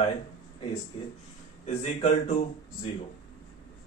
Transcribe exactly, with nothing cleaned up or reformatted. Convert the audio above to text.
A square is equal to zero.